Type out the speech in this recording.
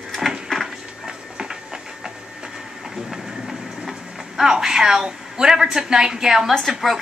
Oh, hell. Whatever took Nightingale must have broken.